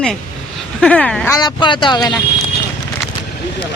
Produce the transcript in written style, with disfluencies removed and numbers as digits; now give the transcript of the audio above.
নে, আলাপ করাতে হবে না।